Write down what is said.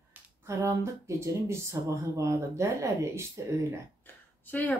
Karanlık gecenin bir sabahı vardır derler ya, işte öyle. Şey.